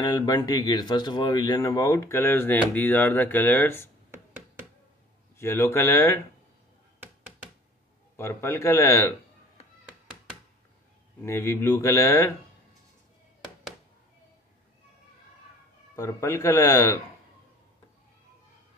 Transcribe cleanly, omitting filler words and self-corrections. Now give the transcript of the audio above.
Channel Bunty Kids. First of all, we learn about colors name. These are the colors: yellow color, purple color, navy blue color, purple color.